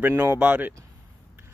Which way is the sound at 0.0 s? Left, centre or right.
Right.